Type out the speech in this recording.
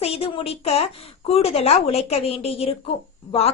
செய்து முடிக்க கூடுதலா உழைக்க வேண்டியிருக்கும்.